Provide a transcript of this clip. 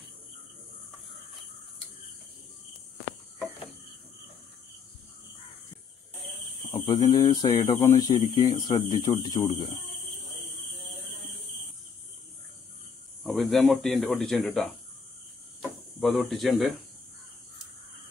അപ്പോൾ ഇതിന്റെ സൈഡൊക്കെ ഒന്ന് ശരിക്ക് ശ്രദ്ധിച്ച് ഒട്ടിച്ചു കൊടുക്കുക. അപ്പോൾ ഇത് ഞാൻ ഒട്ടിച്ചിട്ടുണ്ട് കേട്ടോ. അപ്പോൾ അത് ഒട്ടിച്ചിട്ടുണ്ട്.